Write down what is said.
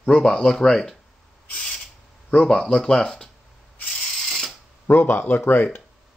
Robot, look right. Robot, look left. Robot, look right.